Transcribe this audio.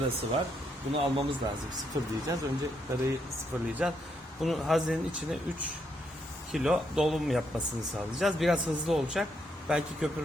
Darası var. Bunu almamız lazım. Sıfır diyeceğiz. Önce darayı sıfırlayacağız. Bunu haznenin içine 3 kilo dolum yapmasını sağlayacağız. Biraz hızlı olacak. Belki köpürme.